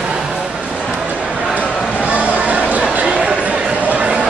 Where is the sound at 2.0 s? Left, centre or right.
Right.